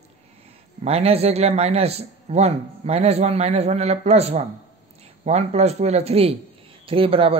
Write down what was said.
Minus એટલે -1, -1 -1 એટલે +1, 1 + 2 એટલે 3, 3 બરાબર.